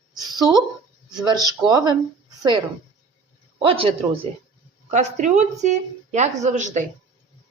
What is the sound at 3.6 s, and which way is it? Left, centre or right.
Speech, right.